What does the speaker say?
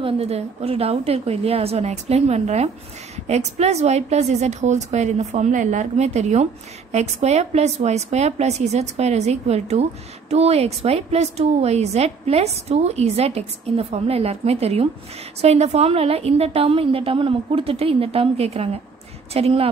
வந்தது? ஒரு டவுட் இருக்கும் இல்லையா? ஸோ நான் எக்ஸ்பிளைன் பண்ணுறேன். X plus y plus z whole square இந்த ஃபார்மில் எல்லாருக்குமே தெரியும். X square plus y square plus z square is equal to 2xy plus 2yz plus 2zx. இந்த ஃபார்மில் எல்லாருக்குமே தெரியும். ஸோ இந்த ஃபார்முலாவில் இந்த டேர்ம் இந்த டேர்ம் நம்ம கொடுத்துட்டு இந்த டேர்ம் கேட்குறாங்க, சரிங்களா?